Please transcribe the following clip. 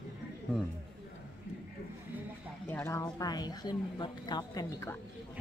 เดี๋ยวเราไปขึ้นรถกอล์ฟกันดีกว่า